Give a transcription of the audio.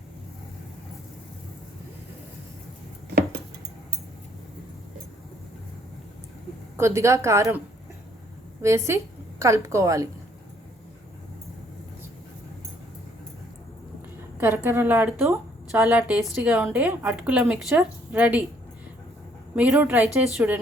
కొద్దిగా కారం వేసి కలుపుకోవాలి. కరకరలాడుతూ చాలా టేస్టీగా ఉండే అటుకుల మిక్చర్ రెడీ. మీరు ట్రై చేసి చూడండి.